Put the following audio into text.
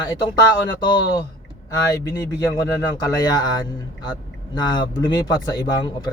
Itong tao na to ay binibigyan ko na ng kalayaan at na lumipat sa ibang operasyon.